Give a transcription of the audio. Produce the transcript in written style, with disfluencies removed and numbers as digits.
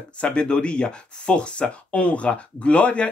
Sabedoria, força, honra, glória.